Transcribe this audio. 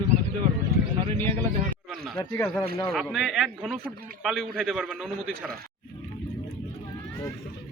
দিতে পারবেন না, ওনারে নিয়ে গেলে দেখা পারবেন না। ঠিক আছে স্যার, আপনি এক ঘনফুট বালি উঠাইতে পারবেন না অনুমতি ছাড়া।